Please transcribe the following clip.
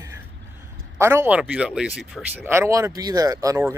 I don't want to be that lazy person. I don't want to be that unorganized.